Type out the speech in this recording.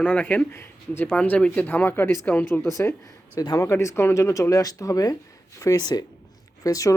রাখেন যে পাঞ্জাবিতে ধামাকা ডিসকাউন্ট চলতেছে। সেই ধামাকা ডিসকাউন্টের জন্য চলে আসতে হবে ফেসে, ফেস।